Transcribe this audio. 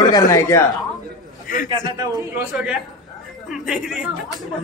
करना है क्या? करना था, वो क्लोज हो गया।